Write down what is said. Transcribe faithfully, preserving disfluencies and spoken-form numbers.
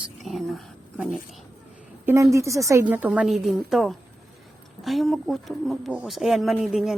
Ayan o, mani. Yung nandito sa side na to, mani din to. Ayaw mag-uto, mag-focus. Ayan, mani din yan.